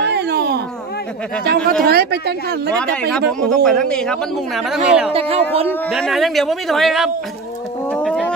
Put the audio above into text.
เนาะ เจ้าก็ถอยไปจังซั่นแล้วก็จะไป ครับผม มันต้องไปทางนี้ครับ มันมุ่งหน้ามาทางนี้แล้ว จะเข้าคน เดินหน้าอย่างเดียวบ่มีถอยครับ โอ้